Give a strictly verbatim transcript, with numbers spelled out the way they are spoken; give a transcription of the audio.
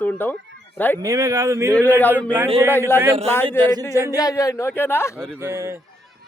ఉంటాం, రైట్? మేమే కాదు, మీరు మేమే కాదు, మీరు కూడా ఇలాగే ప్లాన్ చేయండి, ఎంజాయ్ చేయండి, ఓకేనా? Very very.